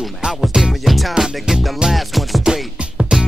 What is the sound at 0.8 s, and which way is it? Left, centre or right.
Music, centre.